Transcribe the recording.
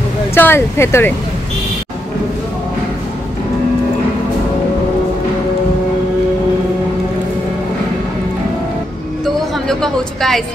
চল ভেতরে। तो हम लोग का हो चुका है।